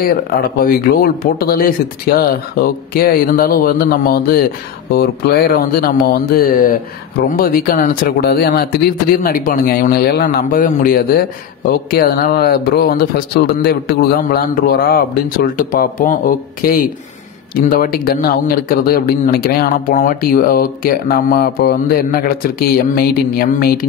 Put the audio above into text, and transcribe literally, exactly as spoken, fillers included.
அடப்பாவி, க்ளோவல் போட்டதாலே செத்துட்டியா? ஓகே, இருந்தாலும் வந்து நம்ம வந்து ஒரு பிளேயரை வந்து நம்ம வந்து ரொம்ப வீக்காக நினச்சிடக்கூடாது. ஏன்னா திடீர் திடீர்னு அடிப்பானுங்க, இவனுங்களெல்லாம் நம்பவே முடியாது. ஓகே, அதனால் ப்ரோ வந்து ஃபர்ஸ்ட்லேருந்தே விட்டு கொடுக்காம விளாண்டுருவாரா அப்படின்னு சொல்லிட்டு பார்ப்போம். ஓகே, இந்த வாட்டி கன்று அவங்க எடுக்கிறது அப்படின்னு நினைக்கிறேன். ஆனால் போன வாட்டி ஓகே, நம்ம இப்போ வந்து என்ன கிடச்சிருக்கு, M eighteen M eighteen.